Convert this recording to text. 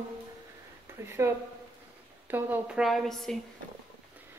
Prefer total privacy.